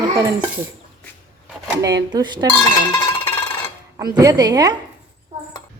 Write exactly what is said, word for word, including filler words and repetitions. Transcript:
করে নিচ্ছে, মানে দুষ্টামি। আমি দিয়ে দেই, হ্যাঁ।